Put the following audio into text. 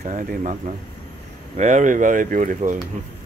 Cái đi mặc nó. Very, very beautiful.